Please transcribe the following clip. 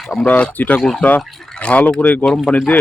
আমরা চিটাগুড়টা ভালো করে গরম পানি দিয়ে।